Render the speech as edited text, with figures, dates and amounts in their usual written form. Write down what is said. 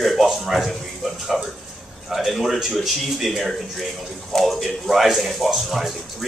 Here at Boston Rising, we've uncovered. In order to achieve the American dream, and we call it Rising at Boston Rising, three